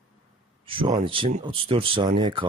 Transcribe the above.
Şu an için 34 saniye kaldı.